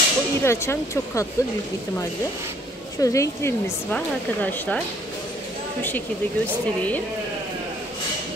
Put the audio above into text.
O iri açan çok katlı büyük ihtimalle. Şöyle renklerimiz var arkadaşlar. Şu şekilde göstereyim.